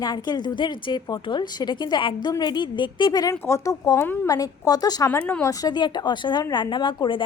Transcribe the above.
নারকেল দুধের যে পটল সেটা কিন্তু একদম রেডি। দেখতেই পেলেন কত কম, মানে কত সামান্য মশলা দিয়ে একটা অসাধারণ রান্না মা করে।